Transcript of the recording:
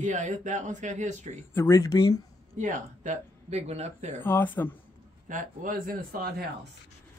Yeah, that one's got history. The ridge beam? Yeah, that big one up there. Awesome. That was in a sod house.